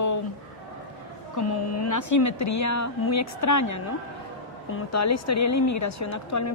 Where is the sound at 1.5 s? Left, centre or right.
Left.